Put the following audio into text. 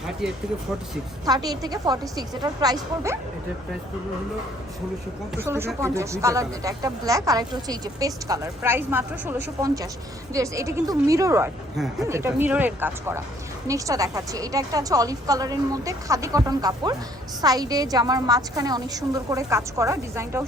38 থেকে 46। 38 থেকে 46। এটার প্রাইস পড়বে? এটার প্রাইস পড়বে হলো 1650। 1650। কালার দুটো, একটা ব্ল্যাক আর একটা হচ্ছে এই যে paste colour. Price মাত্র 1650। এটা কিন্তু মিরর ওয়ার্ক। হ্যাঁ, এটা মিররের কাজ করা। নেক্সটটা দেখাচ্ছি, এটা একটা আছে অলিভ কালারের মধ্যে খাদি কটন কাপড়, সাইডে জামার মাঝখানে অনেক সুন্দর করে কাজ করা, ডিজাইনটাও।